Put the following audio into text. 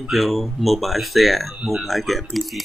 យក mobile share mobile game PC។